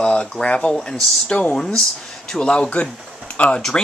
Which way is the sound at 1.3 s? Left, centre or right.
Left.